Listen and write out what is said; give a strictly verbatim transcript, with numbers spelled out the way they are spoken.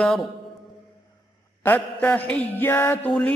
التحيات.